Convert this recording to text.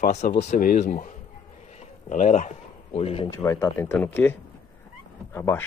Faça você mesmo. Galera, hoje a gente vai estar tentando o quê? Abaixar.